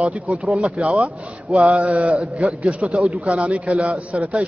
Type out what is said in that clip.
کۆنترۆڵ نەکراوە و گەشتۆتە ئەو دوکانانەی کە لە سەرەتای.